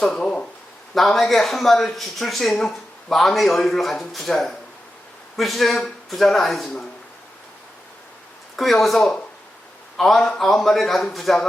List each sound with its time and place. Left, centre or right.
0.0 s a sound: centre
0.9 s speech: centre
8.5 s speech: centre